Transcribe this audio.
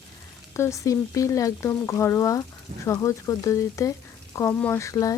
তো সিম্পল, একদম ঘরোয়া সহজ পদ্ধতিতে কম মশলায়।